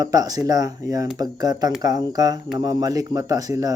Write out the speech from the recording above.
Sila. Yan, pagkatangkaan ka, namamalikmata sila.